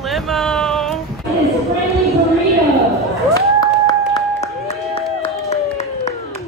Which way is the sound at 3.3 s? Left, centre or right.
Centre.